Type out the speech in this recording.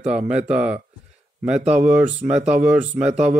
Meta, Metaverse, Metaverse, Metaverse.